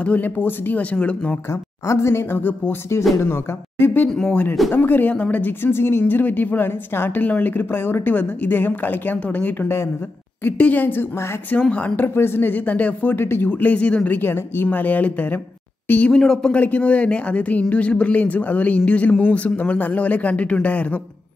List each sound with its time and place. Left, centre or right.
0.0 s speech: left
0.4 s a woman's voice: left
0.9 s speech: left
1.5 s a woman's voice: left
4.1 s speech: centre
4.7 s a woman's voice: left
5.1 s a woman's voice: left
12.0 s a woman's voice: left
13.1 s a woman's voice: left
13.5 s speech: left
14.2 s a woman's voice: left
16.1 s speech: centre
16.5 s speech: left